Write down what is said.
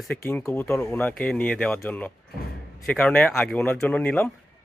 King কবুতর ওনাকে নিয়ে দেওয়ার জন্য, সে কারণে আগে ওনার জন্য নিলাম।